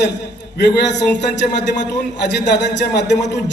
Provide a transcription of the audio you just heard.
वेगवेगळ्या संस्थांच्या माध्यमातून, अजितदादांच्या माध्यमातून.